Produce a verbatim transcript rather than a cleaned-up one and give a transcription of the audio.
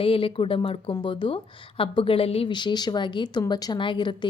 ಎಲೆ ಕೂಡ ಮಾಡ್ಕೊಬೋದು. ಹಬ್ಬಗಳಲ್ಲಿ ವಿಶೇಷವಾಗಿ ತುಂಬ ಚೆನ್ನಾಗಿರುತ್ತೆ.